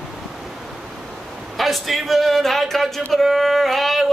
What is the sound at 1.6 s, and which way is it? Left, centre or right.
Speech, centre.